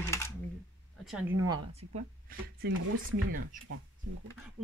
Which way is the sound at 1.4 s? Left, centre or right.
Centre.